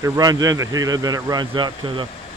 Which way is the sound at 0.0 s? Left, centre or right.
Centre.